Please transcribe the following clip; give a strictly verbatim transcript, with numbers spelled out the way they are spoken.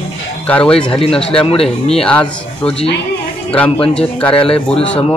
कारवाई झाली नसल्यामुळे मी आज रोजी ग्रामपंचायत कार्यालय बोरीसमोर.